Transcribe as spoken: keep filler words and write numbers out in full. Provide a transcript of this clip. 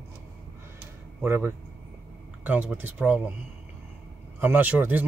Whatever comes with this problem. I'm not sure. This